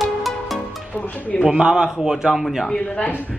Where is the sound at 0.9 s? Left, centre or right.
Left.